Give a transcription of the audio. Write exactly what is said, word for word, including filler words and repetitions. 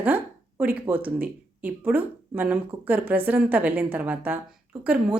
ఉడికిపోతుంది. ఇప్పుడు మనం కుక్కర్ ప్రెషర్ అంతా వెళ్ళిన తర్వాత కుక్కర్ మూత.